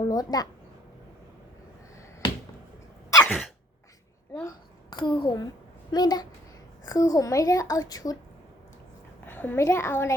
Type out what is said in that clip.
รถอะ แล้วคือผมไม่ได้เอาชุด ผมไม่ได้เอาอะไร